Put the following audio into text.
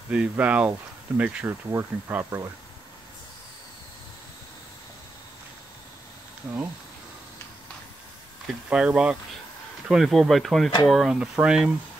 the valve to make sure it's working properly. So, big firebox, 24 by 24 on the frame.